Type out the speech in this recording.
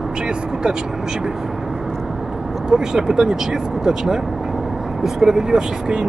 Czy jest skuteczne? Musi być. Odpowiedź na pytanie, czy jest skuteczne, usprawiedliwia wszystkie inne.